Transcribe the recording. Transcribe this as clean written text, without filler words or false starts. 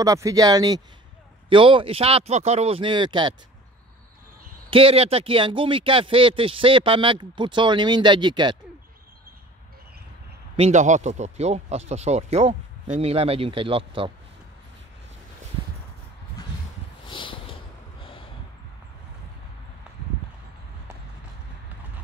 Odafigyelni, jó? És átvakarózni őket. Kérjetek ilyen gumikefét, és szépen megpucolni mindegyiket. Mind a hatot ott, jó? Azt a sort, jó? Még mi lemegyünk egy lattal.